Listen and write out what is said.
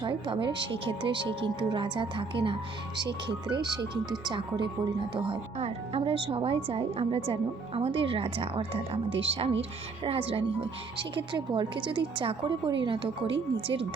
হয়, তবে সেক্ষেত্রে সে কিন্তু রাজা থাকে না, সেক্ষেত্রে সে কিন্তু চাকরে পরিণত হয়। আর আমরা সবাই চাই আমরা যেন আমাদের রাজা অর্থাৎ আমাদের স্বামীর রাজরানী হই। সেক্ষেত্রে বরকে যদি চাকরে পরিণত করি, নিজের।